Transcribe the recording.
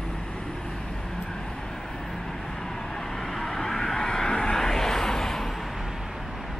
(no speech)